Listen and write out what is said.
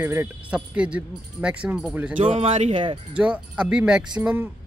Favourite सबके maximum population जो हमारी है, जो अभी मैक्सिमम।